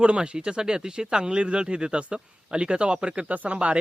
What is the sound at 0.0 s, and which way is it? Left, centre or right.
Speech, right.